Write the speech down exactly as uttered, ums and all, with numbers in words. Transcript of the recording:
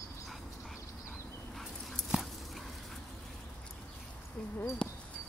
Угу.